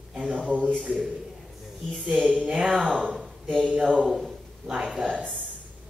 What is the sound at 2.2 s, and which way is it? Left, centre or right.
Speech, right.